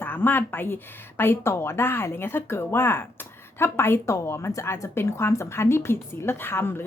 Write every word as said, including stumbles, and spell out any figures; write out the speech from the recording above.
สามารถไปไปต่อได้อะไรเงี้ยถ้าเกิดว่าถ้าไปต่อมันจะอาจจะเป็นความสัมพันธ์ที่ผิดศีลธรรมหรือ